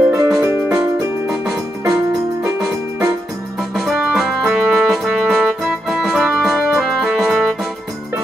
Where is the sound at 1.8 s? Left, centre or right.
Right.